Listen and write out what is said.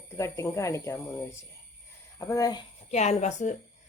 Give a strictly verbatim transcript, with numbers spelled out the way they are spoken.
Cutting കാണിക്കാമോന്ന് ചോദിച്ചു. അപ്പോൾ canvas.